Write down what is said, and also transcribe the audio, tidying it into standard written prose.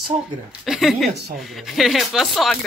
Sogra. Minha sogra, né? É, tua sogra.